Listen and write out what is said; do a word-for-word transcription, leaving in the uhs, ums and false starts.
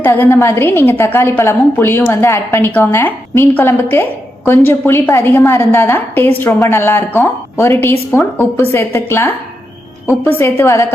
தகுந்த மாதிரி நீங்கள் தக்காளி பழமும் புளியும் வந்து ஆட் பண்ணிக்கோங்க. மீன் குழம்புக்கு கொஞ்சம் புளிப்பு அதிகமாக இருந்தால் தான் டேஸ்ட் ரொம்ப நல்லா இருக்கும். ஒரு டீஸ்பூன் உப்பு சேர்த்துக்கலாம். உப்பு சேர்த்து வதக்க.